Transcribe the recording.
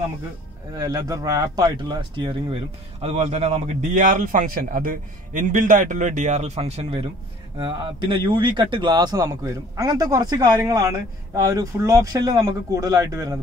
നമുക്ക് leather rap ആയിട്ടുള്ള steering വരും. അതുപോലെ തന്നെ നമുക്ക് DRL function, അത് ഇൻബിൽഡ് ആയിട്ടുള്ള DRL function വരും. പിന്നെ UV cut glass നമുക്ക് വരും. അങ്ങനത്തെ കുറച്ച് കാര്യങ്ങളാണ് ആ ഒരു ഫുൾ ഓപ്ഷനിൽ നമുക്ക് കൂടുതലായിട്ട് വരുന്നത്.